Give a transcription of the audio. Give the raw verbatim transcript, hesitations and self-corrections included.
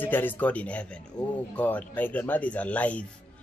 There is God in heaven. Oh God, my grandmother is alive.